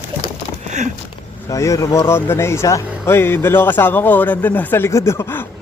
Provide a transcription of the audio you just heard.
So ayun, rumoronda na yung isa. Hoy, yung dalawa kasama ko, nandun na sa likod oh.